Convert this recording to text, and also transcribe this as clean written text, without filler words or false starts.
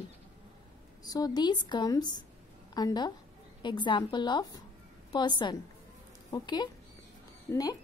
So these comes under example of person. Okay. Next.